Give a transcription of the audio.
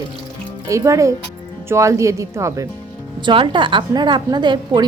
এইবারে জল দিয়ে দিতে হবে। জলটা আপনারা আপনাদের।